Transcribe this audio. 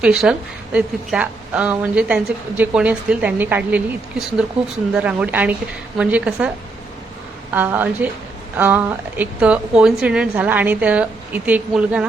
Special तिथल्या म्हणजे त्यांचे जे कोणी असतील त्यांनी काढलेली इतकी सुंदर, खूप सुंदर रांगोळी. आणि म्हणजे कसं म्हणजे एक तर कोइन्सिडेंट झाला आणि त्या इथे एक मुलगा ना.